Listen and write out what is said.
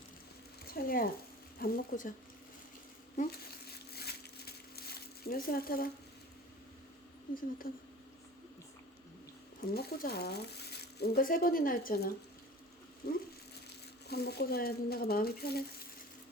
찰리야, 밥 먹고 자. 응? 냄새 맡아봐. 냄새 맡아봐. 밥 먹고 자. 응가 세 번이나 했잖아. 응? 밥 먹고 자야 누나가 마음이 편해.